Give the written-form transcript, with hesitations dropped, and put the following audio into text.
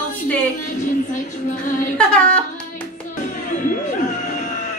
Stick.